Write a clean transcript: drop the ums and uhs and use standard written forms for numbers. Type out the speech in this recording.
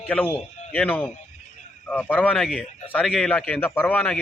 ಕೆಲವು ಏನು ಪರವಾನಗಿ, ಸಾರಿಗೆ ಇಲಾಖೆಯಿಂದ ಪರವಾನಗಿ.